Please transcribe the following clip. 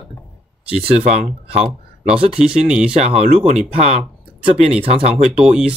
几次方？好，老师提醒你一下哈，如果你怕这边你常常会多一。